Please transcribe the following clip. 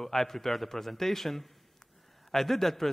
I prepared a presentation. I did that